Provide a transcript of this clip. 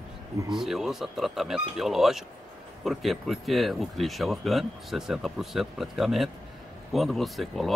Você usa tratamento biológico. Por quê? Porque o lixo é orgânico, 60% praticamente. Quando você coloca